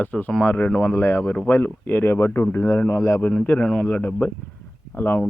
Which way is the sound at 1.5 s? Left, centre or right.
Left.